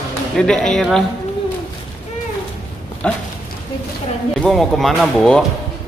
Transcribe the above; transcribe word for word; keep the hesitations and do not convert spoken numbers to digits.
Dede Aira. Hah? Ibu mau kemana, Bu?